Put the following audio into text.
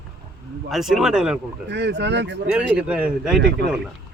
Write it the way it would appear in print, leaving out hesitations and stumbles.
అది cinema dialogue అనుకుంటాడు. నేను డైట్ ఇక్కడే ఉన్నా.